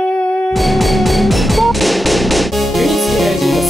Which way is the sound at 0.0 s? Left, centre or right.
Centre.